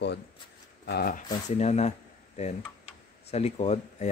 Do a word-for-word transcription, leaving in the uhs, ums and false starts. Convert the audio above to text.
Uh, pansin na natin sa likod, ayan.